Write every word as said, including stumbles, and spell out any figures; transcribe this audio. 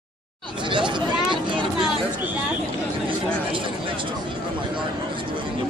See, that's the thing. If you would have been there, if you would have been there standing next to me, you'd have been like, all right, let's go ahead.